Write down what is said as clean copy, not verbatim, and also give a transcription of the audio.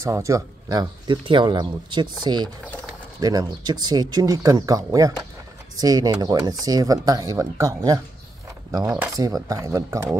Sò chưa? Nào, tiếp theo là một chiếc xe. Đây là một chiếc xe chuyên đi cần cẩu nhá. Xe này là gọi là xe vận tải vận cẩu nhá. Đó, xe vận tải vận cẩu.